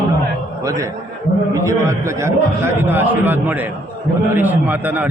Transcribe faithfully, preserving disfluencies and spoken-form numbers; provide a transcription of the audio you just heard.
વધે. બીજી વાત કે જ્યારે માતાજીના આશીર્વાદ મળે અને હરિસિદ્ધ માતાના.